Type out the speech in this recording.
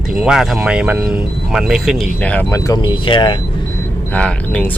ถึงว่าทำไมมันไม่ขึ้นอีกนะครับ มันก็มีแค่1